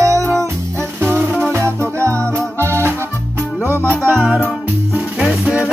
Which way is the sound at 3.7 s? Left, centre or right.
Right.